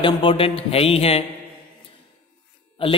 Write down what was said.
Important है ही हैं।